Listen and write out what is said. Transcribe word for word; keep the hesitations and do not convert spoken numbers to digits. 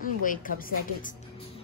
Wait a couple seconds.